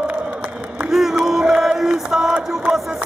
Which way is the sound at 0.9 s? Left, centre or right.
Centre.